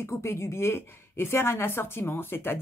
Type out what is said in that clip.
Découper du biais et faire un assortiment, c'est-à-dire.